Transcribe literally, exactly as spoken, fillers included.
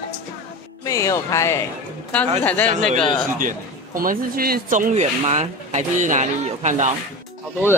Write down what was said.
那边也有开哎，上次才在那个，我们是去中原吗？还是哪里有看到？好多人。